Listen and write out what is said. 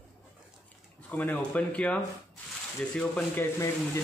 इसको मैंने ओपन किया, जैसे ओपन किया इसमें एक मुझे